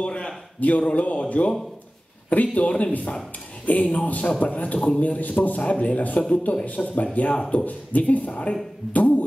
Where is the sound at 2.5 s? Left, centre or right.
Left.